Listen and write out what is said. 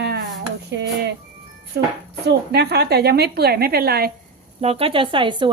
โอเค สุกสุกนะคะ แต่ยังไม่เปื่อยไม่เป็นไร เราก็จะใส่ส่วน